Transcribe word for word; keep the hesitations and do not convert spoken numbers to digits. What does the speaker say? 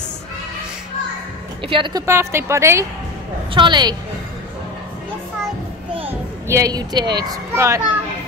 If you had a good birthday, buddy. Charlie. Yes, I did. Yeah, you did. Right.